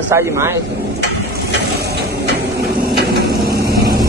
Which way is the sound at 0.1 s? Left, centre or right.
Centre.